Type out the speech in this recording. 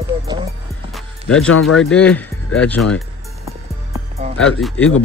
That joint right there, that joint. It gonna